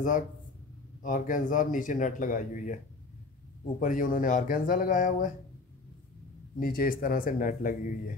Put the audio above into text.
Organza नीचे net लगाई हुई है। ऊपर ये उन्होंने ऑर्गेन्जा लगाया हुआ है, नीचे इस तरह से नेट लगी हुई है।